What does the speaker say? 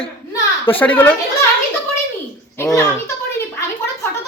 না। তোর শাড়িগুলো? এগুলো আমি তো পরিনি, এগুলো আমি তো পরিনি, আমি পরে ফটো।